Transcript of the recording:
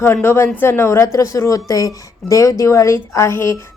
खंडोबांचं नवरात्र सुरू होतं आहे, देव दिवाळी आहे.